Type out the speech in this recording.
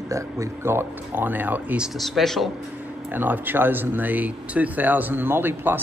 That we've got on our Easter special, and I've chosen the 2000 Multiplus